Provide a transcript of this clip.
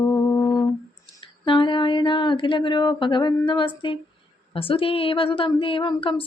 നാരായണ അഖില ഗുരോ ഭഗവൻ നമസ്തേ. വസുദേവസുതം ദേവം.